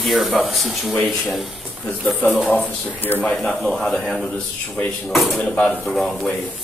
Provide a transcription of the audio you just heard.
Here about the situation, because the fellow officer here might not know how to handle the situation or went about it the wrong way.